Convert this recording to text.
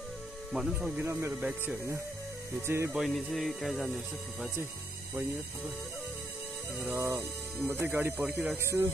भन्नु पनि सक्दिनँ मेरो ब्याग चाहिँ होइन। यो चाहिँ बहिनी चाहिँ कहीँ जाने रहेछ, फुपा चाहिँ, बहिनी र फुपा। र म चाहिँ गाडी पर्खिरहेको छु।